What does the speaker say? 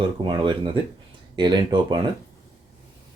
വർക്കുമാണ് വരുന്നത്. A line ടോപ്പാണ്.